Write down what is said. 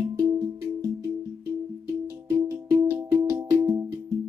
(no speech)